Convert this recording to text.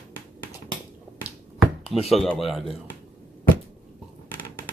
Let me show y'all what I did.